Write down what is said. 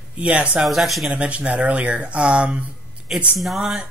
Yes, I was actually going to mention that earlier. It's not.